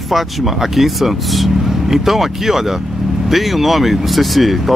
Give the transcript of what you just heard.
Fátima, aqui em Santos. Então aqui, olha, tem o nome, não sei se